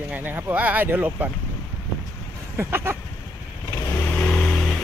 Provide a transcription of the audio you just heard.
ยังไงนะครับเดี๋ยวหลบก่อน